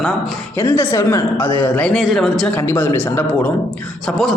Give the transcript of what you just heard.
எந்த சேவலுமே அது லைனேஜில் வந்துச்சுன்னா கண்டிப்பாக அதனுடைய சண்டை போடும். சப்போஸ்.